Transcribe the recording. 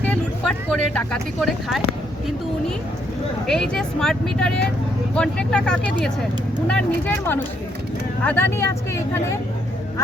লুটপাট করে ডাকাতি করে খায়, কিন্তু উনি এই যে স্মার্ট মিটারের কন্ট্রাক্টটা কাকে দিয়েছেন? উনার নিজের মানুষকে। আদানি আজকে এখানে।